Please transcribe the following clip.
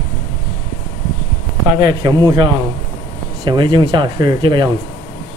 它在屏幕上显微镜下是这个样子。